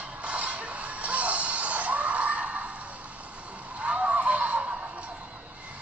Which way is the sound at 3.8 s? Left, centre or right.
Right.